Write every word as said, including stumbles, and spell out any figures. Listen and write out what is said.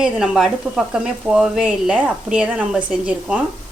இது நம்ம அடுப்பு பக்கமே போகவே இல்லை, அப்படியே தான் நம்ம செஞ்சுருக்கோம்.